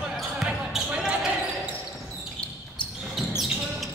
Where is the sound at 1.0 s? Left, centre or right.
Centre.